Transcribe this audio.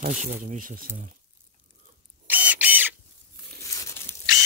가시가 좀 있어서.